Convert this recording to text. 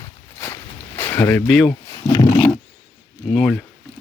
Грибів 0.